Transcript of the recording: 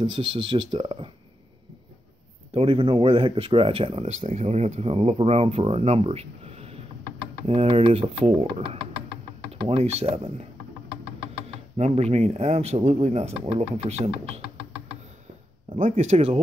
Since this is just, don't even know where the heck to scratch at on this thing. So we have to kind of look around for our numbers. And there it is, a 4, 27. Numbers mean absolutely nothing. We're looking for symbols. I like these tickets a whole